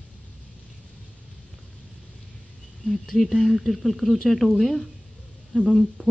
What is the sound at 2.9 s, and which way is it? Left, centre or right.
Speech, centre.